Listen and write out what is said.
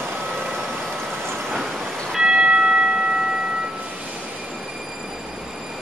(no speech)